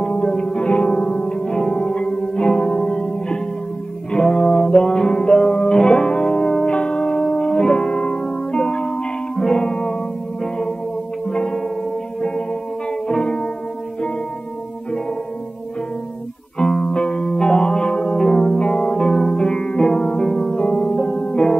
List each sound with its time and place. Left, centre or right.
0.0 s music: left
11.3 s music: centre
13.1 s music: centre
16.5 s music: centre